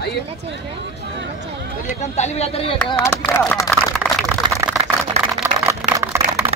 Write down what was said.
आइए। चलिए एकदम ताली बजाते रहिए हाथ की तरह।